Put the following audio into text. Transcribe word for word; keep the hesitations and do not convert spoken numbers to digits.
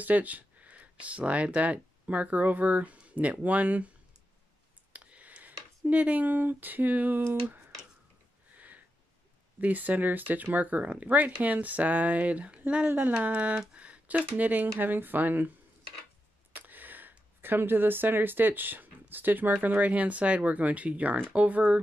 Stitch, slide that marker over, knit one, knitting to the center stitch marker on the right hand side, la la la, just knitting, having fun. Come to the center stitch, stitch marker on the right hand side, we're going to yarn over.